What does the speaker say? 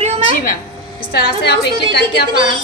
जी ma'am, इस तरह से आप एक एक करके आप आराम।